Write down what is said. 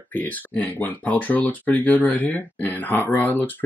Piece. And Gwyneth Paltrow looks pretty good right here. And Hot Rod looks pretty